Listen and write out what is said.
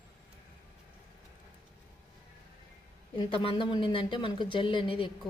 ఇంత మందం ఉండిందంటే మనకు జల్లు అనేది ఎక్కువ.